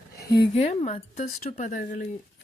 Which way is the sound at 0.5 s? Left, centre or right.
Left.